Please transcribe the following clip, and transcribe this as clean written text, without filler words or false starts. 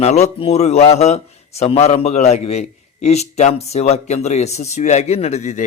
43 ವಿವಾಹ ಸಮಾರಂಭಗಳಾಗಿವೆ. ಈ ಸ್ಟಾಂಪ್ ಸೇವಾ ಕೇಂದ್ರ ಯಶಸ್ವಿಯಾಗಿ ನಡೆದಿದೆ.